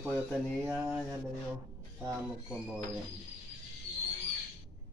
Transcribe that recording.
Yo tenía, ya le digo, estábamos como de.